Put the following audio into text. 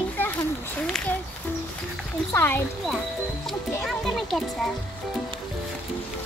They're hungry. Shall we go inside? Yeah. I'm gonna get her.